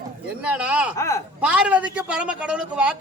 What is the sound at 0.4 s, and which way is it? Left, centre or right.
Speech, centre.